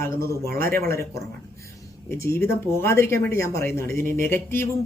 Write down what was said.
ആകുന്നത് വളരെ വളരെ കുറവാണ്. ജീവിതം പോകാതിരിക്കാൻ വേണ്ടി ഞാൻ പറയുന്നതാണ്. ഇതിന് നെഗറ്റീവും.